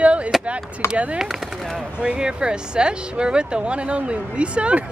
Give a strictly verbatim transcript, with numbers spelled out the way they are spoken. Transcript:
Is back together. Yeah. We're here for a sesh. We're with the one and only Lisa.